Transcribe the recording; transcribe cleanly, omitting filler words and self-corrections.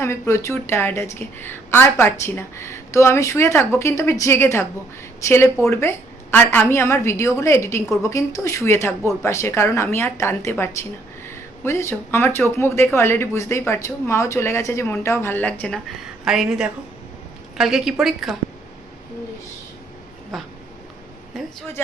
আমি প্রচুর টায়ার্ড আজকে, আর পারছি না। তো আমি শুয়ে থাকবো, কিন্তু আমি জেগে থাকবো। ছেলে পড়বে আর আমি আমার ভিডিওগুলো এডিটিং করব, কিন্তু শুয়ে থাকবো ওর পাশে, কারণ আমি আর টানতে পারছি না, বুঝেছো? আমার চোখ মুখ দেখে অলরেডি বুঝতেই পারছো। মাও চলে গেছে যে মনটাও ভাল লাগছে না। আর এনি দেখো, কালকে কি পরীক্ষা? ইংলিশ। বাহ, দেখেছো?